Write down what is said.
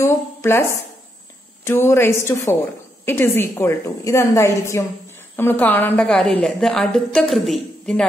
Plus 2 raise to 4, it is equal to, ഇതെന്തായിരിക്കും? നമ്മൾ കാണേണ്ട കാര്യമില്ല. ഇത് അടുത്ത കൃതി, ഇതിന്റെ.